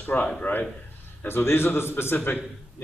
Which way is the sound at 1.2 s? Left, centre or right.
Left.